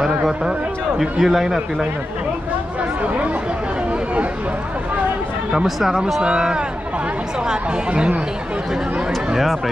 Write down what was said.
Wanna go to? You line up, you line up. Kamusta, kamusta? I'm so happy and thankful to the Lord. Yeah, praise.